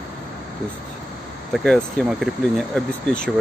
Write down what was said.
То есть такая схема крепления обеспечивает